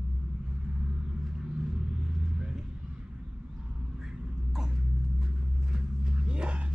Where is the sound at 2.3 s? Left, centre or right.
Centre.